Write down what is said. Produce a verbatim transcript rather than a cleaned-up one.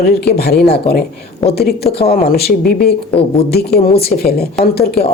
শরীরকে ভারী না করে। অতিরিক্ত খাওয়া মানুষের বিবেক ও বুদ্ধিকে মুছে ফেলে, অন্তরকে।